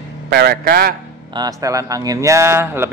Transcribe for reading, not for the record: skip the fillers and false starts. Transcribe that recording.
PWK, setelan anginnya lebih.